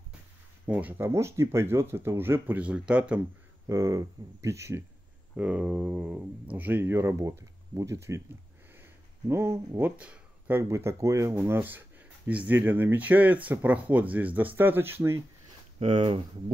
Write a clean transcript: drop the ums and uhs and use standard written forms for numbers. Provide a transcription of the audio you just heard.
Может, а может не пойдет, это уже по результатам печи, уже ее работы будет видно. Ну, вот как бы такое у нас изделие намечается. Проход здесь достаточный.